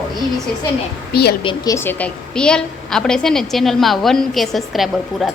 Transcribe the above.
એ વિશે છે ને પીએલ બેન કહેશે કંઈક. પીએલ, આપણે છે ને ચેનલમાં 1K subscriber પૂરા.